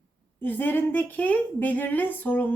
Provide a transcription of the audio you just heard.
Üzerindeki belirli sorumluluk.